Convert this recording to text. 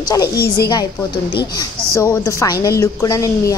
చాలా ఈజీగా అయిపోతుంది. So the final look కూడా నేను మీ